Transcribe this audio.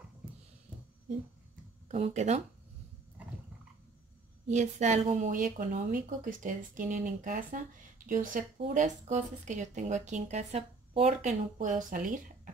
¿Cómo quedó? Y es algo muy económico que ustedes tienen en casa. Yo usé puras cosas que yo tengo aquí en casa porque no puedo salir a